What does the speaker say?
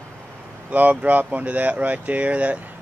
Log drop onto that right there. That